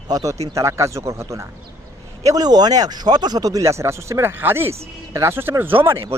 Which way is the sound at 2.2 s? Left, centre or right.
Right.